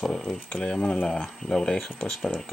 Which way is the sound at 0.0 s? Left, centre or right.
Centre.